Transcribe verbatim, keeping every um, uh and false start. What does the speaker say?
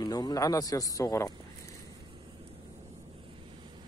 منهم العناصر الصغرى.